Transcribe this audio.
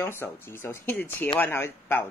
用手机，手机一直切换它会爆。